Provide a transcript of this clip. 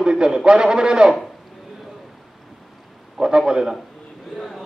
দিতে হবে। কয় রকমের এলো? কথা বলে না।